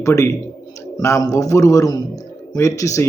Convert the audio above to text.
இப்படி நாம் ஒவ்வொருவரும் முயற்சி செய்ய.